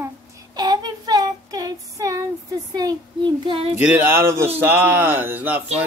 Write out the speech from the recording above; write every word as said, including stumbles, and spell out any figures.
Every record sounds the same. You gotta Get it out of the side. It's not funny.